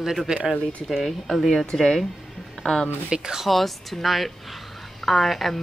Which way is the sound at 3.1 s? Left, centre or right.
Centre.